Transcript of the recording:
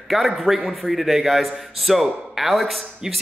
Got a great one for you today, guys. So, Alex, you've seen